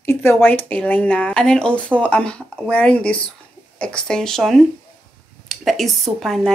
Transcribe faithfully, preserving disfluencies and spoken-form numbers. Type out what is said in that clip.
It's the white eyeliner. And then also I'm wearing this extension that is super nice.